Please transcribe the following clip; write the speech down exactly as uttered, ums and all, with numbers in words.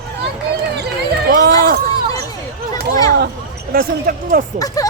와! 와! 나 손 딱 뜯었어.